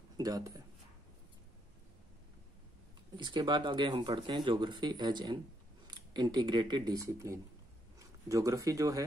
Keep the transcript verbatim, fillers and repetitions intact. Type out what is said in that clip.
जाता है। इसके बाद आगे हम पढ़ते हैं geography as an integrated discipline. Geography जो है।